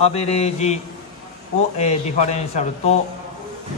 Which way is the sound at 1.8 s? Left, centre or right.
Left.